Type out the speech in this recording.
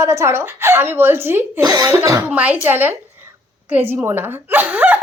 কথা ছাড়ো, আমি বলছি welcome to my channel crazy Mona.